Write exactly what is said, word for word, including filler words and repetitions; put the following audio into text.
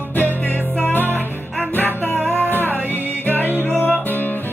べてさ、あなた以外の。